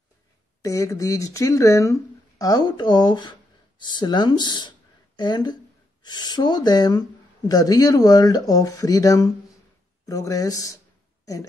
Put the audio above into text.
Take these children out of slums and show them the real world of freedom, progress and